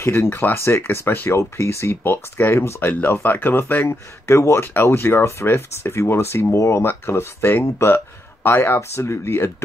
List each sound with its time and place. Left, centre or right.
0.0 s speech: left
1.0 s speech: left
1.3 s speech: left
2.9 s speech: left
3.9 s speech: left
4.9 s speech: left
6.5 s speech: left
6.8 s speech: left